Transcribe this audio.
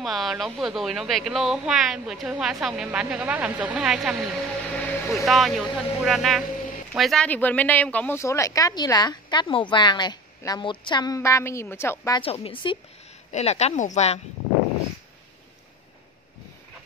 Mà nó vừa rồi nó về cái lô hoa, em vừa chơi hoa xong thì em bán cho các bác làm giống là 200.000. Bụi to nhiều thân Burana. Ngoài ra thì vườn bên đây em có một số loại cát như là cát màu vàng này là 130.000 một chậu, 3 chậu miễn ship. Đây là cát màu vàng.